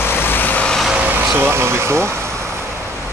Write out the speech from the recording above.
Saw that one before.